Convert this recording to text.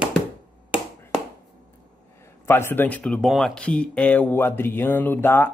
Fala, estudante, tudo bom? Aqui é o Adriano da